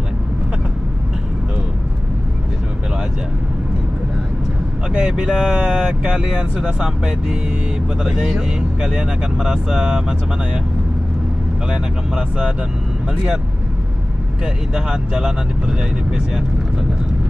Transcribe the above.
Tuh, dia cuma belok aja. Ikut aja. Oke, bila kalian sudah sampai di Putrajaya ini, kalian akan merasa macam mana ya? Kalian akan merasa dan melihat keindahan jalanan di Putrajaya ini, guys ya.